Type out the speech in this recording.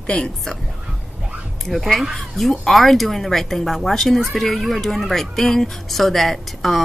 Thing. So, okay, you are doing the right thing by watching this video. You are doing the right thing so that